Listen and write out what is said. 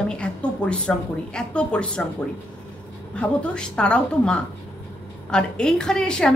আমি এত পরিশ্রম করি, এত পরিশ্রম করি, ভাবো তো, তারাও তো মা। আর এইখানে এসে আমি